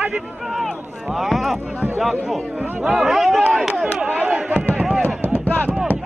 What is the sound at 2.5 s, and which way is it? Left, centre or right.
Speech, right.